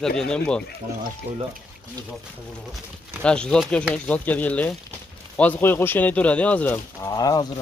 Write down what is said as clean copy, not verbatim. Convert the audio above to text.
Degan ham bor. Mana shu qo'ylar zotga bo'lib. Ha, shu zotga o'xshagan, zotga deganlar. Hozir qo'y qo'shgan aytaveradi hozir ham. Ha, hozir.